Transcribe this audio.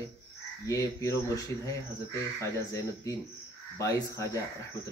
ये पीरो मुर्शिद है हज़रत ख्वाजा ज़ैनुद्दीन 22 ख्वाजा रहमतुल्लाह।